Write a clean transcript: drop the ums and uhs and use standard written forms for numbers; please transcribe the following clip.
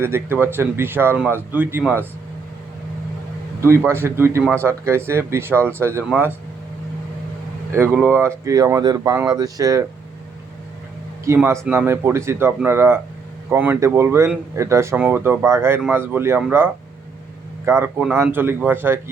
দেখতে পাচ্ছেন বিশাল মাছ, দুইটি মাছ, দুই পাশে দুইটি মাছ আটকাইছে, বিশাল সাইজের মাছ। এগুলো আজকে আমাদের বাংলাদেশে কি মাছ নামে পরিচিত আপনারা কমেন্টে বলবেন। এটা সম্ভবত বাঘাইর মাছ বলি আমরা, কার কোন আঞ্চলিক ভাষায় কি।